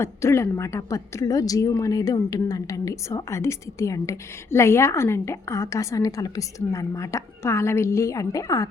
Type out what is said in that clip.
పత్రులు అనమాట. పత్రుల్లో జీవం అనేది ఉంటుందంటండి. సో అది స్థితి అంటే. లయ అని అంటే ఆకాశాన్ని తలపిస్తుంది అనమాట. పాలవెల్లి అంటే.